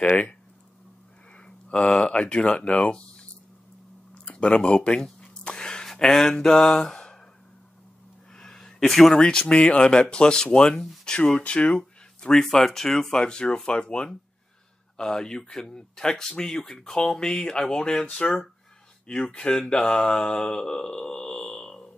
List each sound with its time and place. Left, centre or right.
0.0 s speech: left
1.3 s a sound: left
5.9 s speech: centre
8.4 s a sound: centre
9.1 s mantra: centre
11.4 s speech: left
12.4 s mantra: centre
13.2 s speech: centre
15.0 s mantra: centre
19.0 s mantra: centre